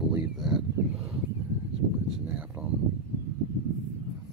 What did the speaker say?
Believe that. It's an APM.